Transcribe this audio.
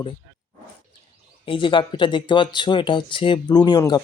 এই যে গাপ্পিটা দেখতে পাচ্ছ, এটা হচ্ছে ব্লু নিয়ন গাপ্পি।